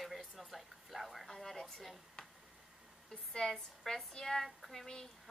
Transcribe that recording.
It smells like flour. I got it too. It says Fresia Creamy